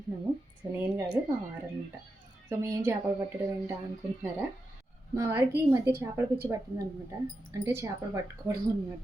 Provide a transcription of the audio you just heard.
So నేను కాదు, మా వారు అనమాట. సో మేము చేపలు పట్టడం ఏంటా అనుకుంటున్నారా? మా వారికి ఈ మధ్య చేపల పిచ్చి పట్టిందనమాట. అంటే చేపలు పట్టుకోవడం అనమాట.